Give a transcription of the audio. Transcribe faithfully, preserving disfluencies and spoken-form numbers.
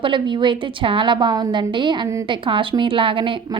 లోపల వ్యూ అయితే చాలా బాగుందండి. అంటే కాశ్మీర్ లాగానే.